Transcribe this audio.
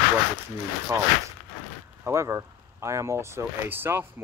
Brunswick Community College. However, I am also a sophomore.